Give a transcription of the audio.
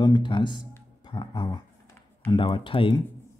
Kilometers per hour, and our time.